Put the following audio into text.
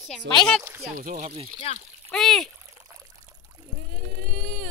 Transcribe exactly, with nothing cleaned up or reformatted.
ไปครับ สู้สู้ครับนี่ ไป